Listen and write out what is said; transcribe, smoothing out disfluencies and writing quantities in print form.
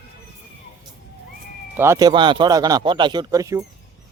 તો હાથે પણ થોડા ઘણા ફોટા શૂટ કરશું.